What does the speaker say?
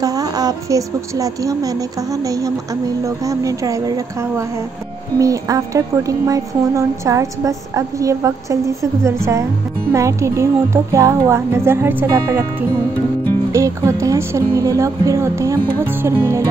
कहा, आप फेसबुक चलाती हो? मैंने कहा, नहीं, हम अमीर लोग हैं, हमने ड्राइवर रखा हुआ है। Me after putting my phone on charge, बस अब ये वक्त जल्दी से गुजर जाए। मैं टिड्डी हूँ तो क्या हुआ, नज़र हर जगह पर रखती हूँ। एक होते हैं शर्मीले लोग, फिर होते हैं बहुत शर्मीले लोग।